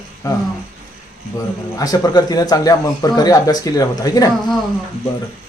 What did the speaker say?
हां, बरं बरं अशा प्रकारे तिने चांगल्या प्रकारे अभ्यास केलेला होता, आहे की नाही? हो. बरं.